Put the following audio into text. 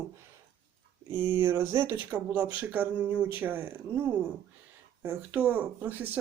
І розеточка була б шикарнюча. Ну, хто професіонал.